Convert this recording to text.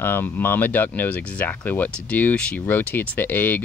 Mama duck knows exactly what to do. She rotates the eggs.